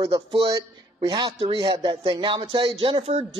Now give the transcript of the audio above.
The foot. We have to rehab that thing. Now, I'm going to tell you, Jennifer,